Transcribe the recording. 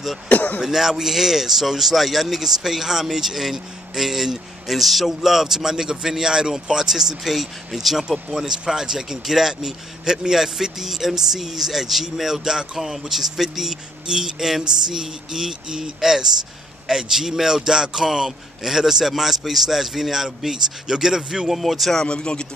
But now we here. So it's like y'all niggas pay homage and show love to my nigga Vinny Idol and participate and jump up on this project and get at me. Hit me at 50mcs@gmail.com, which is 50emcees@gmail.com, and hit us at MySpace /Vinny Idol Beats. Yo, get a view one more time and we gonna get the